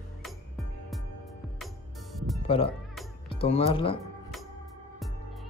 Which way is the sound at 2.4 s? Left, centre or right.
Centre.